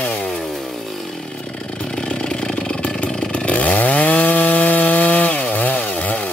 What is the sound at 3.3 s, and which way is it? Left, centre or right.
Chainsaw, left.